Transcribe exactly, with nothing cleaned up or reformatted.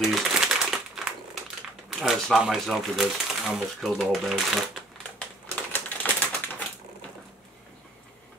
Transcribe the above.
These. I had to stop myself because I almost killed the whole bag. But.